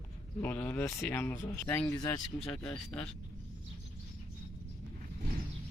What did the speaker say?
Burada da siyahımız var. Cidden güzel çıkmış arkadaşlar.